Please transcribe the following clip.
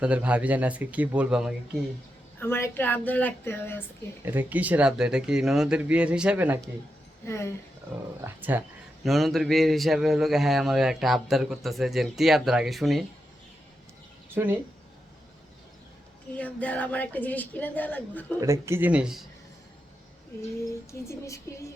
আপনাদের ভাবি জানি আজকে কি বলবো আমাকে কি? আমার একটা আবদার রাখতে হবে আজকে। এটা কিসের আবদার? এটা কি ননদের বিয়ের হিসাবে নাকি? হ্যাঁ। ও আচ্ছা, ননদের বিয়ের হিসাবে হলো গিয়ে, হ্যাঁ আমার একটা আবদার করতেছে যে কি আবদার আগে শুনি শুনি। কি আবদার? আমার একটা জিনিস কিনে দেওয়া লাগবে। এটা কি জিনিস? কি জিনিস কিনি?